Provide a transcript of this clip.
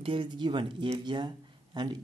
There is given area and